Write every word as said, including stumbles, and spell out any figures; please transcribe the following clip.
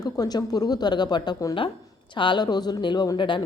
కొంచెం పురుగు త్వరగా పట్టకుండా చాలా రోజులు నిల్వ ఉండడానికి.